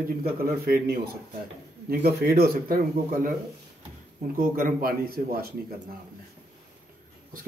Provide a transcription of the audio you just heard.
जिनका colour fade नहीं हो सकता है, जिनका फेड हो सकता है उनको गर्म पानी से वॉश नहीं करना आपने। उसके।